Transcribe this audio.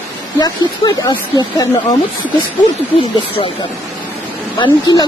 یا یِتھ پٲٹھۍ آسہِ کینٛہہ کرنہٕ آمُت، سُہ گژھِ پوٗرٕ تہٕ پوٗرٕ ڈِسٹرٛاے کَرُن۔ پَنٕنۍ کِنۍ۔